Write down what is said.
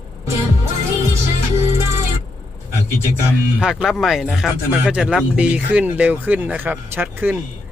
กิจกรรม ภาครับใหม่นะครับ มันก็จะรับดีขึ้นเร็วขึ้นนะครับ ชัดขึ้น